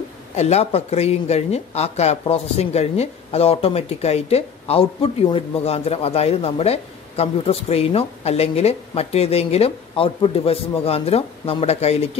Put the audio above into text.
എല്ലാ പ്രക്രിയയും കഴിഞ്ഞ് ആ പ്രോസസ്സിങ് കഴിഞ്ഞ് അത് ഓട്ടോമാറ്റിക്കായിട്ട് ഔട്ട്പുട്ട് യൂണിറ്റ് മുഖാന്തരം, അതായത് നമ്മുടെ കമ്പ്യൂട്ടർ സ്ക്രീനോ അല്ലെങ്കിൽ മറ്റേതെങ്കിലും ഔട്ട്പുട്ട് ഡിവൈസ് മുഖാന്തരം നമ്മുടെ കയ്യിലേക്ക്.